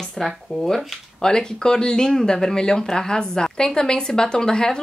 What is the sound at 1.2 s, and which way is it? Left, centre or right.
Speech, centre.